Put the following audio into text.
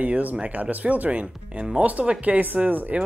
Use MAC address filtering. In most of the cases, even